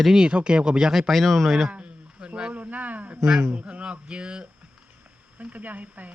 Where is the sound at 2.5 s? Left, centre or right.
Right.